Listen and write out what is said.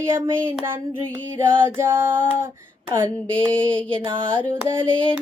நன்றி ராஜா, அன்பே என் ஆறுதலே.